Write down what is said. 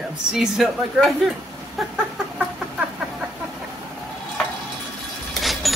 I'm seizing up my grinder.